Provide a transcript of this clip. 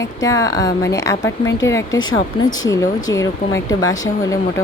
একটা মানে অ্যাপার্টমেন্টের একটা স্বপ্ন ছিল যে এরকম একটা বাসা হলে মোটামুটি।